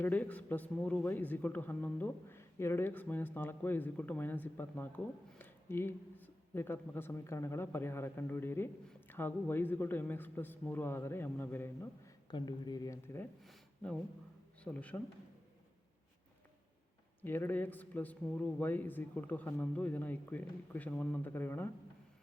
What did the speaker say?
2x plus 3y is equal to 11, 2x minus 4y is equal to minus 24. ಈ ರೇಖಾತ್ಮಕ ಸಮೀಕರಣಗಳ ಪರಿಹಾರ ಕಂಡುಹಿಡಿಯಿರಿ ಹಾಗೂ y is equal to mx plus 3 ಆದರೆ ಎಮ್ನ ಬೆಲೆಯನ್ನು ಕಂಡುಹಿಡಿಯಿರಿ ಅಂತಿದೆ. ನಾವು solution: 2x plus 3y is equal to 11. ಇದನ್ನು ಇಕ್ವೇಷನ್ 1 ಅಂತ ಕರೆಯೋಣ.